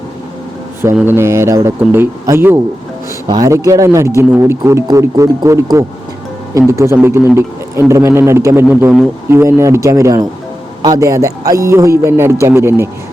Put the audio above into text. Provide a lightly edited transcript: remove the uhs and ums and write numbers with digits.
So നമുക്ക് നേരെ അവിടെ കൊണ്ടുപോയി. അയ്യോ, ആരൊക്കെയാണ് എന്നെ അടിക്കുന്നത്? ഓടിക്കോ ഓടിക്കോ ഓടിക്കോ ഓടിക്കോ ഓടിക്കോ. എന്തൊക്കെയോ സംഭവിക്കുന്നുണ്ട്. എൻഡർമാൻ എന്നെ അടിക്കാൻ വരുമെന്ന് തോന്നുന്നു. ഇവ എന്നെ അടിക്കാൻ വരികയാണോ? അതെ അതെ. അയ്യോ, ഇവ എന്നെ അടിക്കാൻ വരും.